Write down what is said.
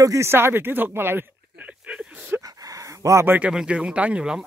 Ghi sai về kỹ thuật mà lại. Wow, bên kia cũng trái nhiều lắm.